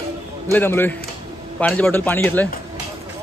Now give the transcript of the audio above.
लय दमलोय. पाण्याची बॉटल, पाणी घेतलंय.